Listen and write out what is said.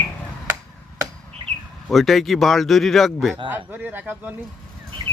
ওইটাই কি ভাঁড় ধরে রাখবে? ধরে রাখার জন্য।